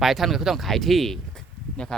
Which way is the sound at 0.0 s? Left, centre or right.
Centre.